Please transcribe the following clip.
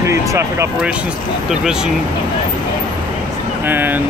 Traffic Operations Division, and